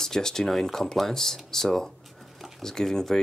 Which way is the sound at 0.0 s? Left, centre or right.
Centre.